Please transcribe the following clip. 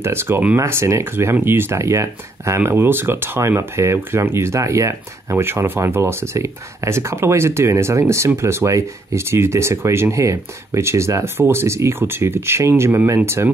That's got mass in it because we haven't used that yet. And we've also got time up here because we haven't used that yet, and we're trying to find velocity. There's a couple of ways of doing this. I think the simplest way is to use this equation here, which is that force is equal to the change in momentum.